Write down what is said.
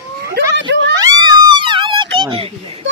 Duha, duha.